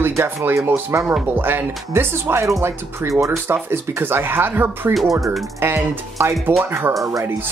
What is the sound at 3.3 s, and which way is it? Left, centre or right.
Speech, right.